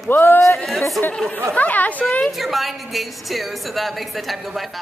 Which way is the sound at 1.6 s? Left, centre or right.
Left.